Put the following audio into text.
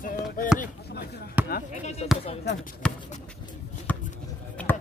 Ha?